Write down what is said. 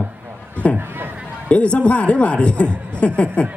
เดี๋ยวสิสัมภาษณ์ได้บาดดิ